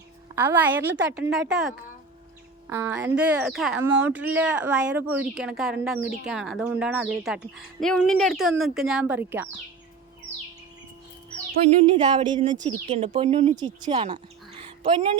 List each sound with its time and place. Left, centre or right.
0.3 s a woman's voice: centre
11.8 s music: right
12.8 s speech: right